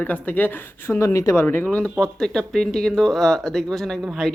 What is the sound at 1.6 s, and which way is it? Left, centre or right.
Speech, left.